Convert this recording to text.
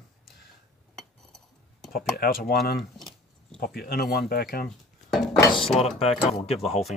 Pop your outer one in, pop your inner one back in, slot it back on. We'll give the whole thing.